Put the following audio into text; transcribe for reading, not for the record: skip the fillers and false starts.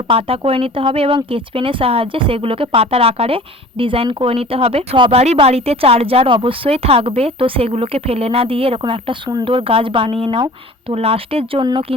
পাতা করে নিতে হবে এবং স্কেচ পেনের সাহায্যে সেগুলোকে পাতার আকারে ডিজাইন করে নিতে হবে। সবারই বাড়িতে চার্জার অবশ্যই থাকবে, তো সেগুলোকে ফেলে না দিয়ে এরকম একটা সুন্দর গাছ বানিয়ে নাও। তো লাস্টের জন্য।